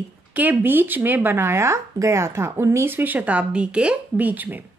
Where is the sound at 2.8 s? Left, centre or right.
Right.